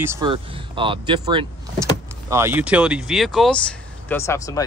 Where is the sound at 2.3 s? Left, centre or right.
Centre.